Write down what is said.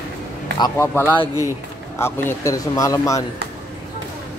Aku apalagi, aku nyetir semalaman.